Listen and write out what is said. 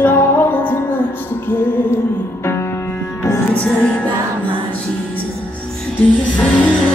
All too much to carry. But I tell you about my Jesus. Do you feel?